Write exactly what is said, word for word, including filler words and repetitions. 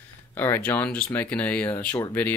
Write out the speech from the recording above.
Alright, John, just making a uh, short video.